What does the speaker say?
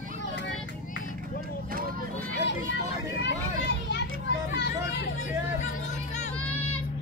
Hey, be smart here, guys. You gotta be perfect, kid.